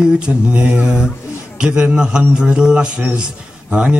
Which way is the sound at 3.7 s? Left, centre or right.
Centre.